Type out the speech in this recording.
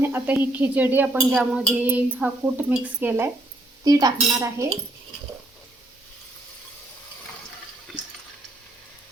आता ही खिचडी आपण ज्यामध्ये हा कूट मिक्स केला आहे ती टाकणार आहे.